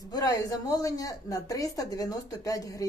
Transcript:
Збираю замовлення на 395 гривень.